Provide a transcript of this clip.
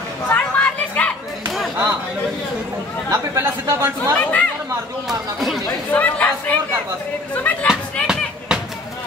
साढ़ मार ले इसके। हाँ ना पे पहला सीधा पंच मार, मार जो मारना। सुमित लेफ्ट स्ट्रेट ले। सुमित लेफ्ट स्ट्रेट ले।